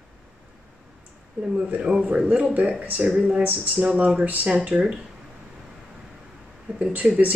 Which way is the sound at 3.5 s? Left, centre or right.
Right.